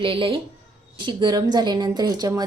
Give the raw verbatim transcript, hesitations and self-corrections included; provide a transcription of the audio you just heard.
आहे. अशी गरम झाल्यानंतर ह्याच्यामध्ये.